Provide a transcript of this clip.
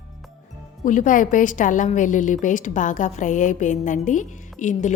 ఉల్లిపాయ పేస్ట్, అల్లం వెల్లుల్లి పేస్ట్ బాగా ఫ్రై అయిపోయిందండి. ఇందులో